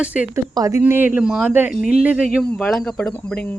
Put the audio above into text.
சேர்த்து 17 மாத நிலுவையும் வழங்கப்படும். அப்படிங்கிற.